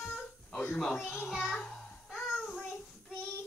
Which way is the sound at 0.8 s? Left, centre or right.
Centre.